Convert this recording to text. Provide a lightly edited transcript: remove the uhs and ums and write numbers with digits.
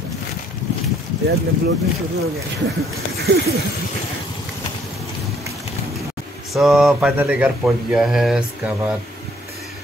यार, ब्लॉगिंग शुरू हो गया। So finally घर पहुंच गया है। इसका बाद।